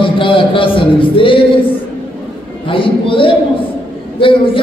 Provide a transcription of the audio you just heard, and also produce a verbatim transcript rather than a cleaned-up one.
En cada casa de ustedes, ahí podemos, pero ya.